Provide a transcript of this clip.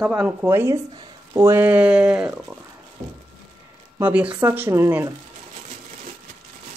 طبعا كويس وما بيخسرش مننا.